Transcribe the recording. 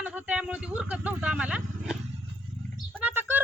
होतं, त्यामुळे ते उरकत नव्हतं आम्हाला. पण आता करू.